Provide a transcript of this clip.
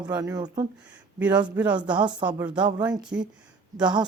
Davranıyorsun. Biraz biraz daha sabır davran ki daha.